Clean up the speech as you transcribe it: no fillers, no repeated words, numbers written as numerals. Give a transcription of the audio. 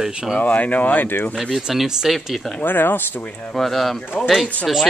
Well, I know I do. Maybe it's a new safety thing. What else do we have? But, hey, the